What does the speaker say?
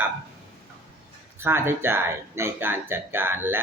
ค่าใช้จ่ายในการจัดการและ